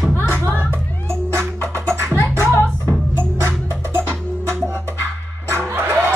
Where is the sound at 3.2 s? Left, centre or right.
Right.